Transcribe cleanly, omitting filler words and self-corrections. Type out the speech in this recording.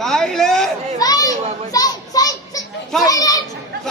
Silence. Silence.